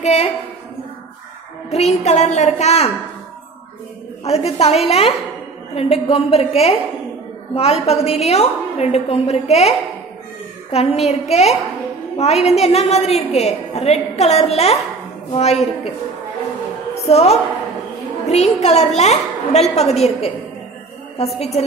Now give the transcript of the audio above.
Green கலர்ல இருக்கா? அதுக்கு தலையில ரெண்டு கொம்பு இருக்கு. வால் பகுதியிலையும் ரெண்டு கொம்பு இருக்கு. கண் இருக்கு. வாய் வந்து என்ன மாதிரி இருக்கு? ரெட் கலர்ல வாய் இருக்கு. ஸோ கிரீன் கலர்ல உடல் பகுதி இருக்கு. First picture.